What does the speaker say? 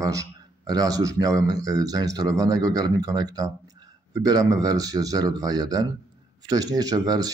Raz już miałem zainstalowanego Garmin Connecta. Wybieramy wersję 0.2.1. Wcześniejsze wersje.